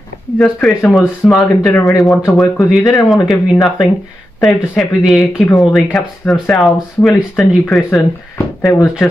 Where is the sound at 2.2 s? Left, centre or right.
Left.